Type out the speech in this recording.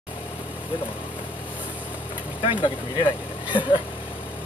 見えるのかな。見たいんだけど見れないんだよね。